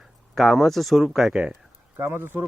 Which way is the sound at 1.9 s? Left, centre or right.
Right.